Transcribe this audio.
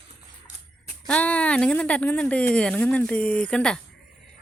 ആ, അനങ്ങുന്നുണ്ട്, അനങ്ങുന്നുണ്ട്, അനങ്ങുന്നുണ്ട്. കണ്ട?